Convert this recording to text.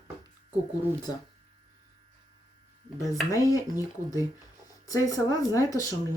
Кукурудза. Без неї нікуди. Цей салат, знаєте, що мені?